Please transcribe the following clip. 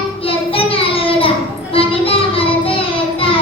எத்தனை அளவுடா? மனிதா மரத்தை.